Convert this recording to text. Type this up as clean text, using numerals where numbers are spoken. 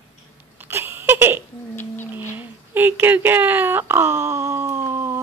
Hey, good girl. Oh.